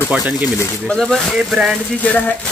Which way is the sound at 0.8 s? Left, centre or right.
Centre.